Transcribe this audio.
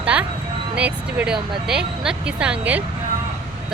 आता नेक्स्ट व्हिडिओमध्ये नक्की सांगेल.